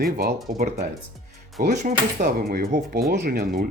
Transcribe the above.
Вал обертається. Коли ж ми поставимо його в положення 0,